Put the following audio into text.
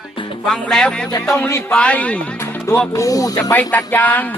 ฟังแล้วกูจะต้องรีบไป ตัวกูจะไปตัดยาง